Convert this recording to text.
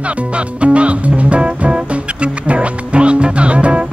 (no speech)